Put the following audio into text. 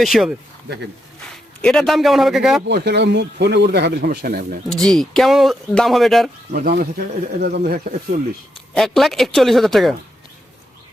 বেশি হবে। দেখেন। এটার দাম কেমন হবে কাকা? ফোনে করে দেখাতে সমস্যা নেই আপনার। জি, কেমন দাম হবে এটার? আমার দাম আছে, এটা দাম আছে 141। 1,41,000 টাকা।